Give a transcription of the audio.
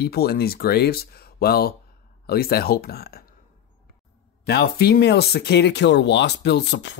People in these graves? Well, at least I hope not. Now, female cicada killer wasp builds